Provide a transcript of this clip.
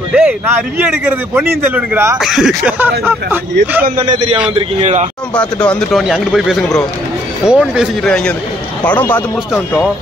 டேய், நான் ரிவ்யூ எடுக்கிறது பொன்னியின் செல்வனுக்குடா. எதுக்கு வந்தோனே தெரியாம வந்திருக்கீங்கடா. படம் பார்த்துட்டு வந்துட்டோம். நீ அங்கிட்டு போய் பேசுங்க ப்ரோ. ஃபோன் பேசிக்கிட்டு இருக்காங்க. படம் பார்த்து முடிச்சுட்டு வந்துட்டோம்.